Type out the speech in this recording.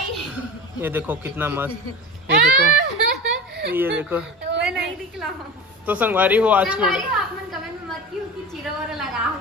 ये देखो कितना मस्त, ये देखो, ये देखो। मैं नहीं दिखला। तो संगवारी हो आज संगवारी हो, आप मन कमेंट में मत किहो कि चीरा वारा लगा।